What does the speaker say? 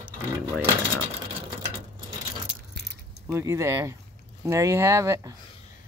Let me lay it out. Looky there. And there you have it.